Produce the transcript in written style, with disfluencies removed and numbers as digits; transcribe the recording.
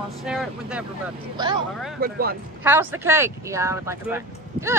I'll share it with everybody. Well, All right. Which one? How's the cake? Yeah, I would like a bite. Good.